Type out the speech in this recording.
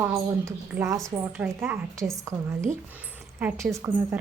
పావు వంతు glass water అయితే యాడ్ చేసుకోవాలి. యాడ్ చేసుకున్న తర్వాత.